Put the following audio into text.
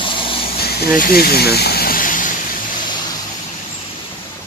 Συνεχίζουμε.